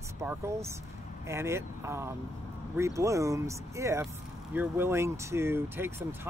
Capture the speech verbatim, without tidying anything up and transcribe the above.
Sparkles, and it um, reblooms if you're willing to take some time.